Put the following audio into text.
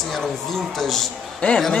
Eram vintage, eram